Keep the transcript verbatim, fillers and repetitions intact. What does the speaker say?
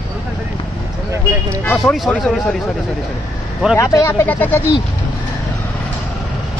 हाँ, sorry sorry sorry sorry sorry sorry sorry, थोड़ा पीछे, यहाँ पे, यहाँ पे। थोड़ा पीछे। चाचा जी।